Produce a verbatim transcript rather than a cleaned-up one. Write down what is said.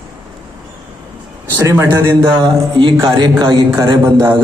ಶ್ರೀಮಠದಿಂದ ಈ ಕಾರ್ಯಕ್ಕಾಗಿ ಕರೆ ಬಂದಾಗ.